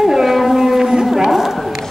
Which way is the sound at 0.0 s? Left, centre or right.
Centre.